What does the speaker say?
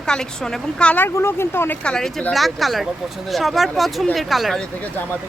Collection এবং কালারগুলো কিন্তু অনেক কালার। এই যে ব্ল্যাক কালার, সবার পছন্দের কালার। শাড়ি থেকে জামা থেকে।